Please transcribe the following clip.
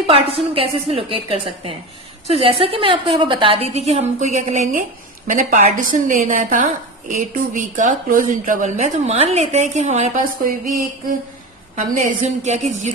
Partition हम कैसे इसमें लोकेट कर सकते हैं। सो जैसा कि मैं आपको यहाँ पर बता दी थी कि हमको क्या करेंगे, मैंने पार्टीशन लेना था a to b का क्लोज इंटरवल में। तो मान लेते हैं कि हमारे पास कोई भी एक हमने एज्यूम किया कि 0।